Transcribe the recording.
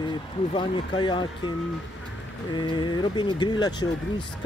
Pływanie kajakiem, robienie grilla czy ogniska.